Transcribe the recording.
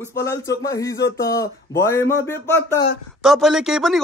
पुष्पलाल चोकमा हिजो त भएमा बेपत्ता। तपाईँले केही पनि।